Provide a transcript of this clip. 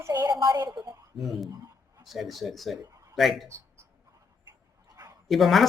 செய்யற மாதிரி இருக்குது. ம், சரி சரி சரி, ரைட். இப்ப மனசு.